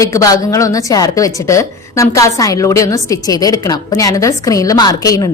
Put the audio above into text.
Leg ഭാഗങ്ങളൊന്ന് ചേർത്ത് വെച്ചിട്ട് നമുക്ക് ആ സൈഡിലൂടെ ഒന്ന് സ്റ്റിച്ച് ചെയ്ത് എടുക്കണം. അപ്പൊ ഞാനിത് സ്ക്രീനിൽ മാർക്ക് ചെയ്യുന്നുണ്ട്.